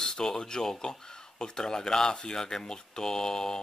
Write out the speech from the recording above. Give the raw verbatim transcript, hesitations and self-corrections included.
Questo gioco, oltre alla grafica che è molto.